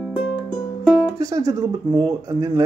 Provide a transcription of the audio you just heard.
Just adds a little bit more, and then